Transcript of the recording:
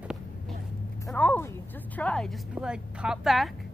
An ollie. Just try. Just be like, pop back.